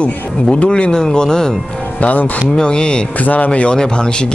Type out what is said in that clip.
못 올리는 거는 나는 분명히 그 사람의 연애 방식이.